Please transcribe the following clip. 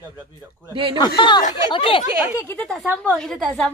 Dia Okey, kita tak sambung, kita tak sambung.